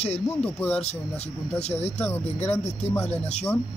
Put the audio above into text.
El mundo puede darse una circunstancia de esta donde en grandes temas de la nación.